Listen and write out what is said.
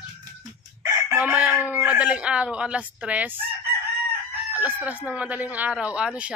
Mamayang madaling araw, alas 3. Alas 3 ng madaling araw, ano siya?